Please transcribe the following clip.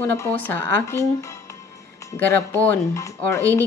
Na po sa aking garapon or any.